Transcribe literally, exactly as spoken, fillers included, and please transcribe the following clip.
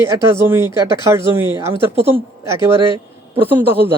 একটা জমি, একটা খাস জমি, আমি তার প্রথম একেবারে প্রথম দখলদার।